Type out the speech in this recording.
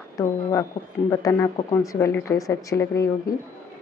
तो आपको बताना आपको कौन सी वाली ड्रेस अच्छी लग रही होगी।